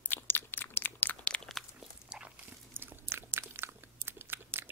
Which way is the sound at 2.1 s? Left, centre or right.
Right.